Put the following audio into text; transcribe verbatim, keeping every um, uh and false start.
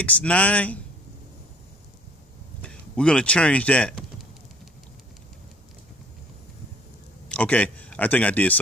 Nine. We're gonna change that. Okay, I think I did something.